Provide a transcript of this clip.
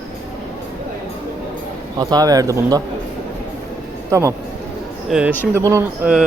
Hata verdi bunda. Tamam. Şimdi bunun